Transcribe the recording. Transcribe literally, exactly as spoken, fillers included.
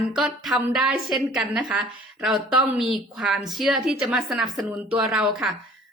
ก็ทำได้เช่นกันนะคะ เราต้องมีความเชื่อที่จะมาสนับสนุนตัวเราค่ะ